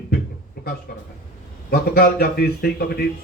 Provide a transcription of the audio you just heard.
প্রকাশ করা হয়। গতকাল জাতীয় স্থায়ী কমিটির।